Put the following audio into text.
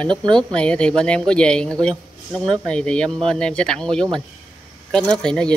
Nút nước này thì bên em có về nha cô chú. Nút nước này thì bên em sẽ tặng cô chú mình. Kết nước thì nó về.